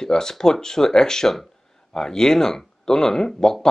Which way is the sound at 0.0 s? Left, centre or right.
Centre.